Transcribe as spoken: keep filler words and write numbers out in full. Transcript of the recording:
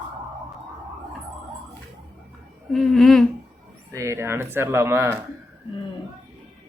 ம். சரி, அணைச்சிடலாமா? ம்.